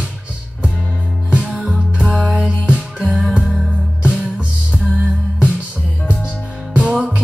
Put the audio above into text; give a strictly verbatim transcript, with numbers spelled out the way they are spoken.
I'll party down till the sun sets. Walking.